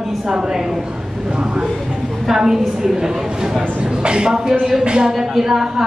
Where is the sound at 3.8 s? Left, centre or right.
Right.